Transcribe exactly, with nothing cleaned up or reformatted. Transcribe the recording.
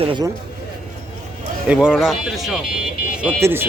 রসুন এই বড়টা ছত্রিশশো। ছত্রিশশো।